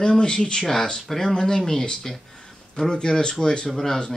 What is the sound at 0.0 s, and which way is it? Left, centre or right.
Speech, centre.